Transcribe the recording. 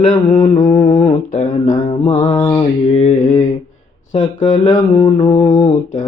సకలము నూతనమాయే, సకలము.